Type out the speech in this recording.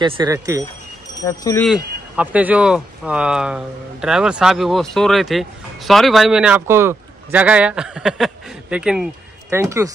कैसे रहती है। एक्चुअली अपने जो ड्राइवर साहब है वो सो रहे थे। सॉरी भाई, मैंने आपको जगाया, लेकिन thank you.